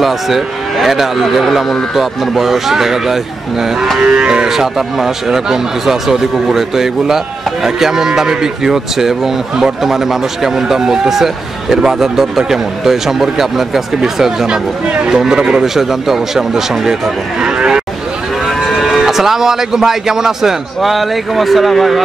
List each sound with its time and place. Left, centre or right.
0.0 s speech: centre
4.5 s speech: centre
15.6 s speech: centre
17.4 s cattle: right
18.9 s speech: centre